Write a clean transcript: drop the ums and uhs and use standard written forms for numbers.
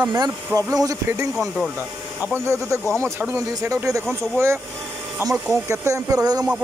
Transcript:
Main problem ହେଉଛି feeding କଣ୍ଟ୍ରୋଲଟା। ଆପଣ ଯେତେ ଗହମ ଛାଡ଼ୁଛନ୍ତି, ସେଇଟାକୁ ଟିକେ ଦେଖନ୍ତୁ ସବୁବେଳେ। ଆମର କେତେ ଏମ୍ପିୟର ରହିବା ମୁଁ।